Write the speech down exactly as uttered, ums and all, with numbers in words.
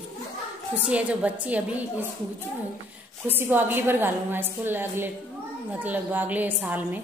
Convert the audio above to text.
खुशी है जो बच्ची अभी इस खुशी को अगली बार घालूंगा स्कूल, अगले मतलब अगले साल में।